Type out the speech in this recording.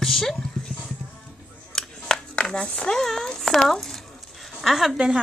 And that's that. So I have been